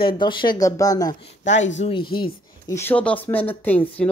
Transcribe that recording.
Dolce Gabbana, that is who he is. He showed us many things.